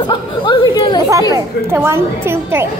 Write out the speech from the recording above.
Oh my goodness. The pepper. To 1, 2, 3.